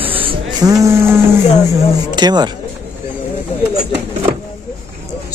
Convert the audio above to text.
Temir.